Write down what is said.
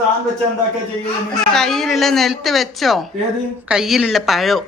വെച്ചാ എന്താക്കാ ചെയ്യുന്നത്? കയ്യിലുള്ള നിലത്ത് വെച്ചോ? ഏത്? കയ്യിലുള്ള പഴം.